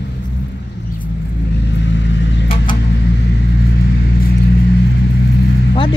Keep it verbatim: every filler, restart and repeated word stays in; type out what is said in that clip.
What